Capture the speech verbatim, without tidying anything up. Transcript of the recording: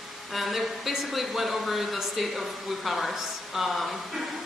And they basically went over the state of WooCommerce. Um,